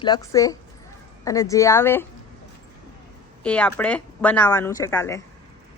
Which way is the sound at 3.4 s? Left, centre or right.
Centre.